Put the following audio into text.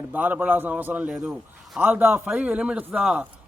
బాధపడాల్సిన అవసరం లేదు. All the five elements the.